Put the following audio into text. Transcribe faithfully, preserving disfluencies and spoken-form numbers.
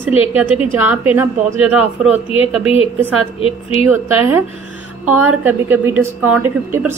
से लेके आते हैं कि जहाँ पे ना बहुत ज़्यादा ऑफर होती है, कभी एक के साथ एक फ्री होता है और कभी कभी डिस्काउंट फिफ्टी।